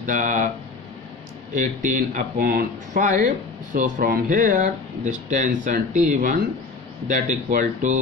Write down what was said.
The 18 upon 5. So from here this tension T1 that equal to